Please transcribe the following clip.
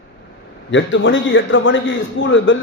8 மணிக்கு 8:30 மணிக்கு school bell.